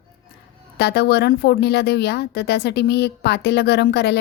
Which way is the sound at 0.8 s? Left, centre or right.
Left.